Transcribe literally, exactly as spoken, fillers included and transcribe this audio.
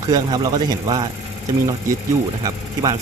เครื่องนะครับเราก็จะเห็นว่าจะมีน็อตยึดอยู่นะครับที่บาน